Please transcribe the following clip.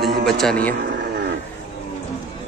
बच्चा नहीं है।